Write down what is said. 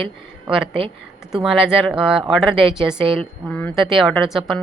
वरते. तर तुम्हाला जर ऑर्डर द्यायची असेल तर ते ऑर्डरचं पण.